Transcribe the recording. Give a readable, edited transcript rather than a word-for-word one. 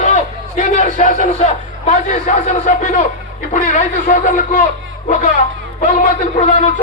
Senior మాజీ శాసనసభ్యులు ఇప్పుడు ఈ రైతు సోదరులకు ఒక బహుమతిని ప్రదానోత్సవం.